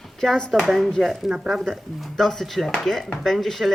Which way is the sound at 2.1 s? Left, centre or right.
Centre.